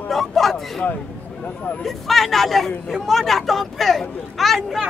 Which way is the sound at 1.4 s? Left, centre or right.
Left.